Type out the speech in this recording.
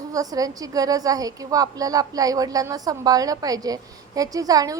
सासऱ्यांची गरज आहे किंवा आपल्याला आपल्या आईवडिलांना सांभाळलं पाहिजे याची जाणीव.